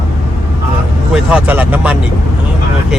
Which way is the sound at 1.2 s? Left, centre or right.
Centre.